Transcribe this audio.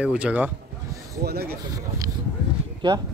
वो जगह। वो अलग है। क्या?